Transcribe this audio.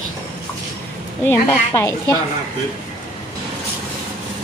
Wb yuav npaj pais thiab.